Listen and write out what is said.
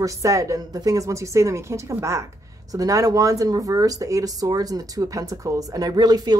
Were said, and the thing is, once you say them, you can't take them back. So the Nine of Wands in reverse, the Eight of Swords, and the Two of Pentacles. And I really feel